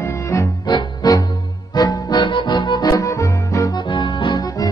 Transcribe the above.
(no speech)